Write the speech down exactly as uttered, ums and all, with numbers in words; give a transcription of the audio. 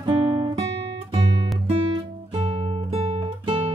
(no speech)